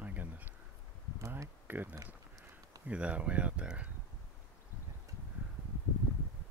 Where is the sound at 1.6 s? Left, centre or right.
Right.